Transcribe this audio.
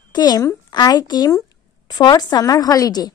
Came, I came for summer holiday.